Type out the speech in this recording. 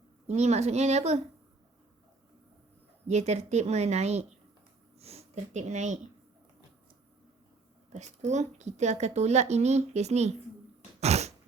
Ini maksudnya dia apa? Dia tertib menaik. Tertib menaik. Lepas tu kita akan tolak ini ke sini.